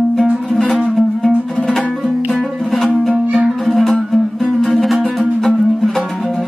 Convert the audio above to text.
(no speech)